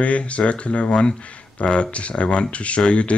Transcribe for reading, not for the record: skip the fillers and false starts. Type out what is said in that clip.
circular one, but I want to show you